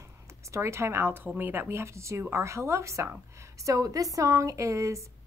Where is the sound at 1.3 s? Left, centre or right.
Right.